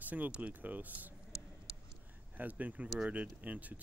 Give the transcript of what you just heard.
Single glucose has been converted into